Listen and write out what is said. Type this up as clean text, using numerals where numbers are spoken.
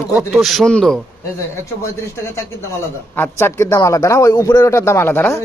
কত সুন্দর। এই যে 135 টাকা চাকরির দাম আলাদা। আর চাটকির দাম আলাদা না, ওই উপরের ওটার দাম আলাদা না?